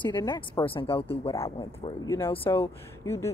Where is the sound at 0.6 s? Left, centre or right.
Left.